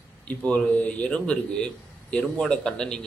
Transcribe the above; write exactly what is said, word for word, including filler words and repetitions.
இப்போ ஒரு எறும்பு இருக்குது. எறும்போட கண்ணை நீங்கள்.